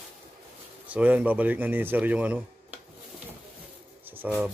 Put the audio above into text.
So yan, babalik na ni sir yung ano sa.